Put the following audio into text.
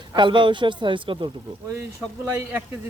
কালবাউসের size কতটুকু? ওই সবগুলাই 1 কেজি।